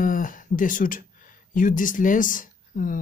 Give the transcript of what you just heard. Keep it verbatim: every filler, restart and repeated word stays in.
They should use this lens.